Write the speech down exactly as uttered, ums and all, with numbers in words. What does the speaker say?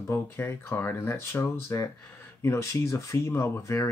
Bouquet card, and that shows that, you know, she's a female with very